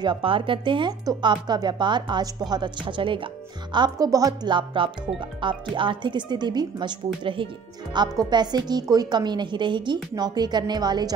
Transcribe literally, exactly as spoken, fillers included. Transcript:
व्यापार करते हैं तो आपका व्यापार आज बहुत अच्छा चलेगा। आपको बहुत लाभ प्राप्त होगा। आपकी आर्थिक स्थिति भी मजबूत रहेगी। आपको पैसे की कोई कमी नहीं रहेगी। नौकरी करने वाले।